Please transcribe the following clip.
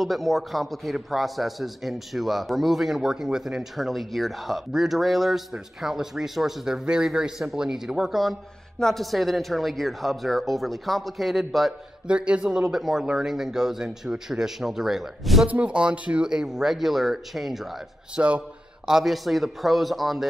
Bit more complicated processes into removing and working with an internally geared hub. Rear derailleurs, there's countless resources. They're very, very simple and easy to work on. Not to say that internally geared hubs are overly complicated, but there is a little bit more learning than goes into a traditional derailleur. So let's move on to a regular chain drive. So obviously the pros on